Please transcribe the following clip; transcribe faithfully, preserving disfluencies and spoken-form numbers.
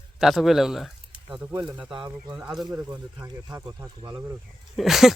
তা তো কইলাম না। তা তো কইলেন না, তা আবার কোন- আদর করে কোন যে থাকে, থাকো থাকো, ভালো করে উঠাও।